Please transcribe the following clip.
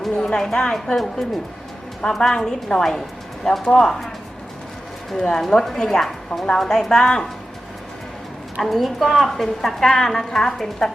มีรายได้เพิ่มขึ้น มาบ้างนิดหน่อย แล้วก็ เผื่อลดขยะของเราได้บ้าง อันนี้ก็เป็นตะกร้านะคะ เป็นตะ